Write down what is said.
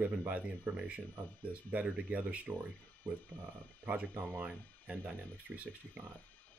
Driven by the information of this Better Together story with Project Online and Dynamics 365.